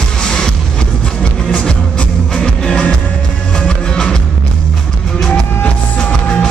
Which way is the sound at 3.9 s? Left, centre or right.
Centre.